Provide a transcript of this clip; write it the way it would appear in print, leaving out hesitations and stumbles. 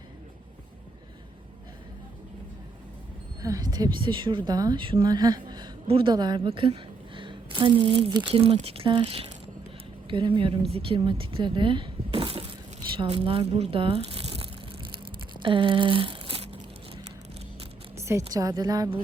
Heh, tepsi şurada. Şunlar buradalar bakın. Hani zikirmatikler. Göremiyorum zikirmatikleri. Şallar burada. Seccadeler burada.